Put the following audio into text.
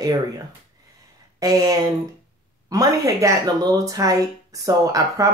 Area. And money had gotten a little tight, so I probably